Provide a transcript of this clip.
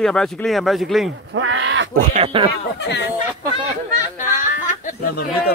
Ve chiclín, ve chiclín. La normita.